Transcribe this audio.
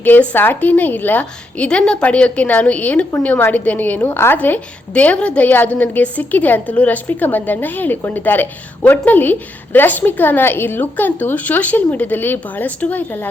ಸಾಟಿನೇ ಇಲ್ಲ. ಇದನ್ನ ಪಡೆಯೋಕೆ ನಾನು ಏನು ಪುಣ್ಯ ಮಾಡಿದ್ದೇನೆ ಏನು, ಆದ್ರೆ ದೇವರ ದಯ ಅದು ನನಗೆ ಸಿಕ್ಕಿದೆ ಅಂತಲೂ ರಶ್ಮಿಕಾ ಮಂದಣ್ಣ ಹೇಳಿಕೊಂಡಿದ್ದಾರೆ. ಒಟ್ನಲ್ಲಿ ರಶ್ಮಿಕಾನ ಈ ಲುಕ್ ಅಂತೂ ಸೋಷಿಯಲ್ ಮೀಡಿಯಾದಲ್ಲಿ ಬಹಳಷ್ಟು ವೈರಲ್.